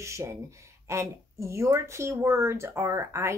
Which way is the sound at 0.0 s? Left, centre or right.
Right.